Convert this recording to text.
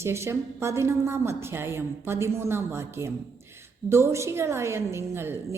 ശേഷം 11-ാം അധ്യായം 13-ാം വാക്യം. ദോഷികളായ നിങ്ങൾ.